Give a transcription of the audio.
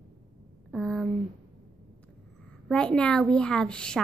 Right now we have